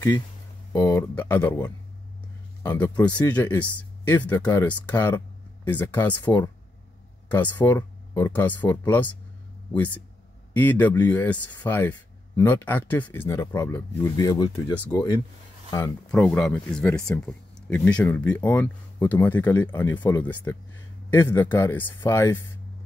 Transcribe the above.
Key or the other one. And the procedure is, if the car is a CAS 4, CAS 4 or CAS 4 plus with EWS 5 not active, is not a problem. You will be able to just go in and program it. It's very simple. Ignition will be on automatically and you follow the step. If the car is 5.